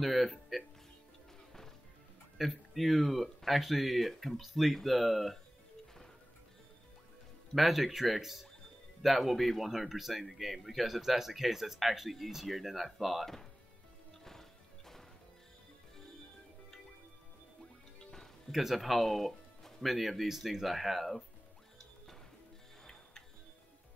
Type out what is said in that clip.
If you actually complete the magic tricks, that will be 100% in the game, because if that's the case, that's actually easier than I thought. Because of how many of these things I have.